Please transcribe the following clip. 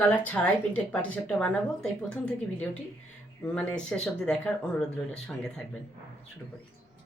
Colour ছাড়াই printed পাটিসাপটা বানাবো, তাই প্রথম থেকে ভিডিওটি মানে শেষ অবধি দেখার অনুরোধ রইল, সঙ্গে থাকবেন। শুরু করি।